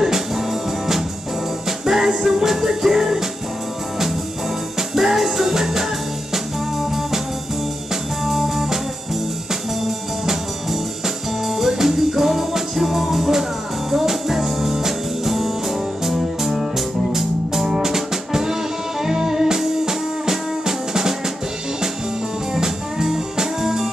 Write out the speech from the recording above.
Messing with the kid. Messing with the. Well, you can call it what you want, but I don't mess.